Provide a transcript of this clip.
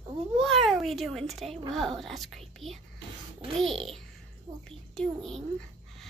What are we doing today? Whoa, that's creepy. We will be doing.